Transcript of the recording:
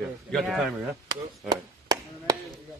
You got the timer, yeah? All right.